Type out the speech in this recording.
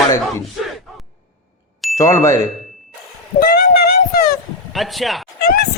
একদিন। চল বাইরে। আচ্ছা।